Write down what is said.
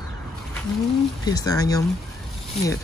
ភាសាខ្ញុំនេះ។